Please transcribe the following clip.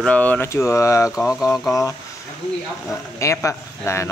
Rơ nó chưa có ép á, là.